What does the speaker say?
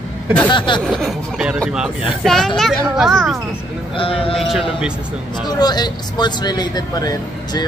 Mukhang pera ni Mami ah. Sana Hindi, anong klase business? Ano yung nature ng business ng Mami? Siguro eh, sports related pa rin. Gym.